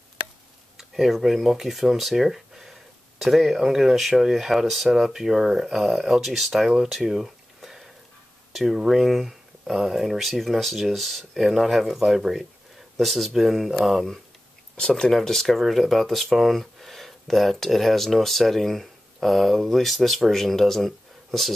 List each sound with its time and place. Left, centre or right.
0.7 s speech: centre
7.1 s a sound: centre
8.5 s speech: centre
14.8 s speech: centre
15.1 s speech: centre